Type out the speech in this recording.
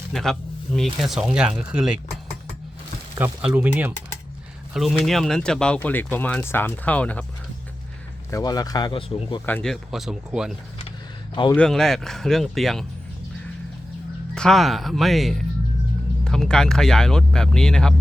นะครับ มีแค่ 2 อย่างก็คือเหล็ก กับอลูมิเนียม อลูมิเนียมนั้นจะเบากว่าเหล็กประมาณ 3 เท่านะครับ แต่ว่าราคาก็สูงกว่ากันเยอะพอสมควร เอาเรื่องแรกเรื่องเตียง ถ้าไม่ ทำการขยายรถแบบนี้นะครับ